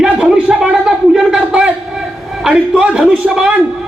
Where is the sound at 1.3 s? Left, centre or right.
Right.